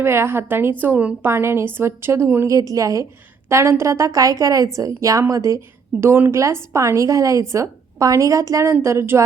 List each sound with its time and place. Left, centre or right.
0.0 s a woman's voice: right
1.3 s a woman's voice: right
2.5 s a woman's voice: right
5.5 s a woman's voice: right